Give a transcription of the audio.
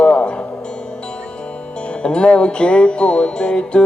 I never care for what they do.